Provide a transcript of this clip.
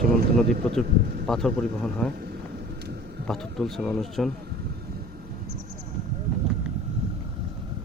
সীমান্ত নদী প্রচুর পাথর পরিবহন হয়, পাথর তুলছে মানুষজন।